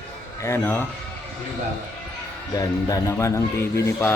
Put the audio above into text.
Ayan oh. Ganda naman ang TV ni.